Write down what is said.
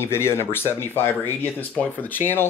Video number 75 or 80 at this point for the channel.